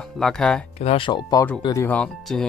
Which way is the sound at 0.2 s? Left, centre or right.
Centre.